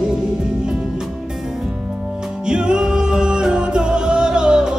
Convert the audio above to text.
Yuru doro.